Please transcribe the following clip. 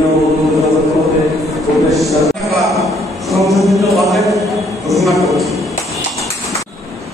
সংশোধিত বাজেট ঘোষণা করছি।